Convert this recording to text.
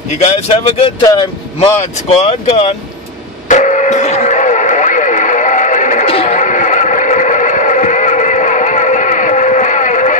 You guys have a good time. Mod Squad gone.